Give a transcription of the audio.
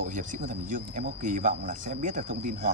Hiệp sĩ Ngân Thành Bình Dương, em có kỳ vọng là sẽ biết được thông tin.